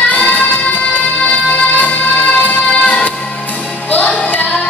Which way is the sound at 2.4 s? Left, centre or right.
Left.